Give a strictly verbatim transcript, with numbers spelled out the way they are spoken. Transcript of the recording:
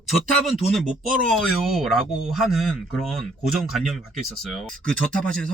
저탑은 돈을 못 벌어요 라고 하는 그런 고정관념이 바뀌어 있었어요. 그 저탑 하시는.